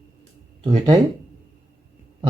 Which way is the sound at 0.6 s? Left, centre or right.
Right.